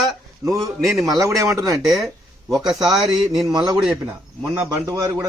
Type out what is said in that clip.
నువ్వు నేను మళ్ళీ కూడా ఏమంటున్నా అంటే, ఒకసారి నేను మళ్ళీ కూడా చెప్పిన, మొన్న బంటువారు కూడా.